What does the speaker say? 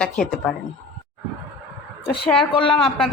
খেতে পারেন। তো শেয়ার করলাম আপনাদের।